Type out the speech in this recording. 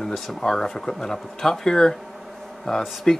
And there's some RF equipment up at the top here. Speak.